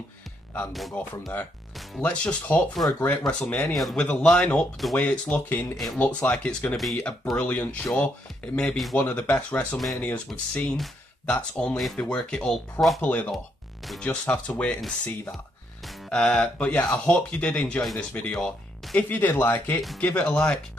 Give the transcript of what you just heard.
And we'll go from there. Let's just hope for a great WrestleMania. With the lineup, the way it's looking, it looks like it's going to be a brilliant show. It may be one of the best WrestleManias we've seen. That's only if they work it all properly, though. We just have to wait and see that. But yeah, I hope you did enjoy this video. If you did like it, give it a like.